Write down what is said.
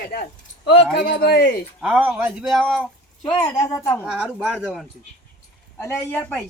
ઓ ખબાભાઈ. આવો વાલજીભાઈ, આવો આવો. શું હેડા હતા તમે? આ હારું બહાર જવાનું છે. અલે યાર, પૈસા.